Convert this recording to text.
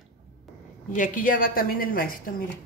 Y aquí ya va también el maicito, miren.